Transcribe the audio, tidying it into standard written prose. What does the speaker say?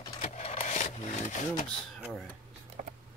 Here he comes. Alright.